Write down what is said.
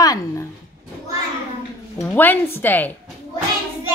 1. Wednesday.